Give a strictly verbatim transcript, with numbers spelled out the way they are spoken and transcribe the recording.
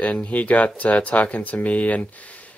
And he got uh, talking to me, and.